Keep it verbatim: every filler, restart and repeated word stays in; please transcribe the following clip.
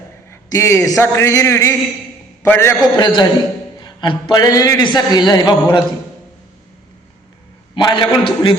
ती साखळीची रेडी पडल्या कोपऱ्यात झाली आणि पडलेली रेडी साखळी झाली बापू रात्री. माझ्याकडून चुकली.